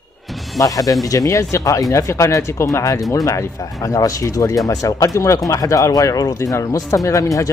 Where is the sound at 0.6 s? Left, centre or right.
Left.